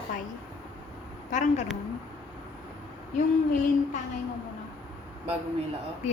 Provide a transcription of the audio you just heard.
Pie. Parang ganun. Yung ilintangay mo muna. Bago may lao.